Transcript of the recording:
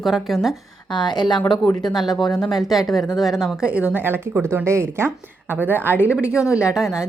ഷുഗറൊക്കെ ഒന്ന് എല്ലാം കൂടെ കൂടിയിട്ട് നല്ലപോലെ ഒന്ന് മെൽറ്റായിട്ട് വരുന്നത് വരെ നമുക്ക് ഇതൊന്ന് ഇളക്കി കൊടുത്തുകൊണ്ടേയിരിക്കാം. അപ്പോൾ ഇത് അടിയിൽ പിടിക്കുകയൊന്നുമില്ല കേട്ടോ, എന്നാലും.